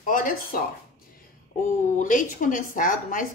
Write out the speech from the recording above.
Olha só, o leite condensado mais